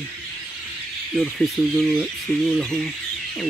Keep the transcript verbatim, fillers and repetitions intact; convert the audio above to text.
يرخي سدوله.